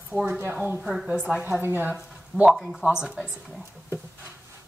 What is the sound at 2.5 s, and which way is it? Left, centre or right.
Speech, centre.